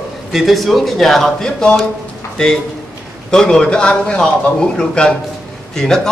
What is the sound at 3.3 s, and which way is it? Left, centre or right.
A man's voice, centre.